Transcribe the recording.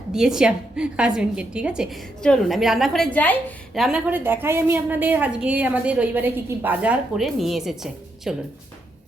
দিয়েছি হাজবেন্ডকে, ঠিক আছে। চলুন আমি রান্নাঘরে যাই, রান্নাঘরে দেখাই আমি আপনাদের আজকে আমাদের রবিবারে কী কী বাজার করে নিয়ে এসেছে। চলুন।